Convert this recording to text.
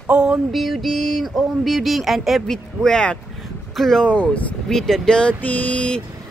Own building, own building, and everywhere closed with the dirty.